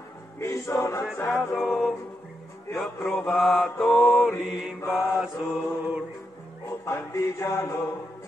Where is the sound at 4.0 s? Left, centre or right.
Centre.